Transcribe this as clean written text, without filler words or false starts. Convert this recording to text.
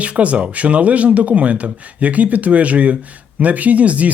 Вказав, що належним документом, який підтверджує необхідність здійснення